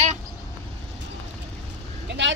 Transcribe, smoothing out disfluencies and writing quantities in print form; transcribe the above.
Ganda.